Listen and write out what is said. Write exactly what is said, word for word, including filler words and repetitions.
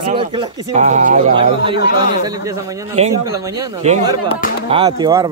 Ah, ¿Quién? ¿Quién? Ah, tío Barba.